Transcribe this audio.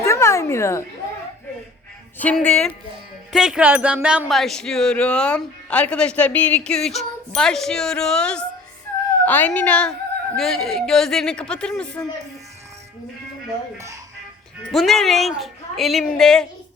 Değil mi Almina? Şimdi tekrardan ben başlıyorum. Arkadaşlar 1, 2, 3 başlıyoruz. Aymina gözlerini kapatır mısın? Bu ne renk elimde?